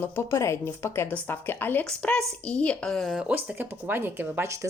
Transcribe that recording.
Попередньо в пакет доставки AliExpress і ось таке пакування, яке ви бачите.